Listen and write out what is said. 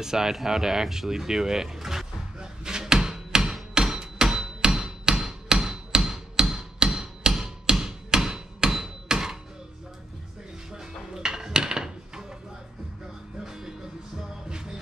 Decide how to actually do it.